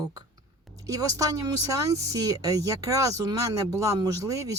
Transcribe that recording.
І в останньому сеансі якраз у мене була можливість.